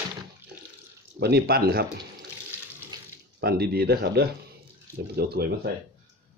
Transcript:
วันนี้ปั้นครับ ปั้นดีๆนะครับเด้อ เดี๋ยวผมจะเอาถ้วยมาใส่